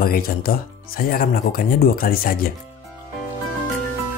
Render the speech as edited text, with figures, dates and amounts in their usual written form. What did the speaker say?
Sebagai contoh, saya akan melakukannya dua kali saja.